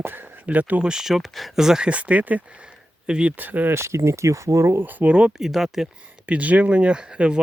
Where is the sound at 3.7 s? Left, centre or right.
Right.